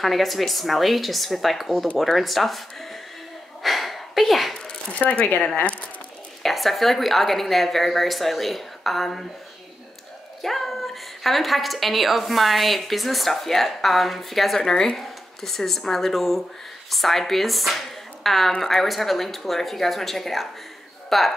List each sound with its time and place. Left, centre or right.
0.0 s a woman's voice: centre
3.6 s a sound: centre
4.9 s speech: left
6.4 s a woman's voice: centre
10.4 s a woman's voice: centre